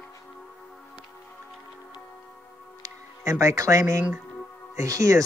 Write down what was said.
And by claiming that he is